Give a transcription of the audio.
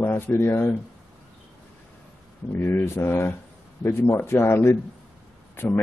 Last video. We use a Vegemite jar lid to